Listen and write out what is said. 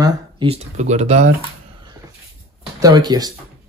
Isto é para guardar. Então aqui este.